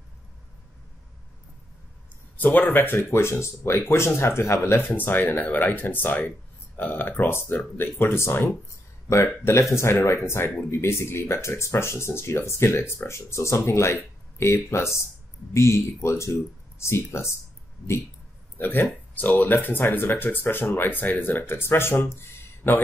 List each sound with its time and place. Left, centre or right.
2.3 s speech: left
18.6 s speech: left